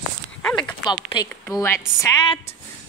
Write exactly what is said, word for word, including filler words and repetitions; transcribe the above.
I make a pick bullet set.